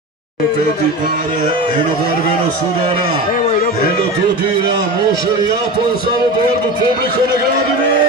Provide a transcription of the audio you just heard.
Peti par, eno borbeno sudara, eno dodira, može li aplauz za ovu borbu, publiko nagradimo!